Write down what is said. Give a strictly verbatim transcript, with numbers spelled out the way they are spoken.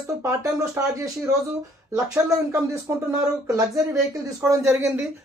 Part టైంలో start చేసి ఈ రోజు లక్షల్లో ఇన్కమ్ తీసుకుంటున్నారు. లగ్జరీ వెహికల్ తీసుకోవడం జరిగింది.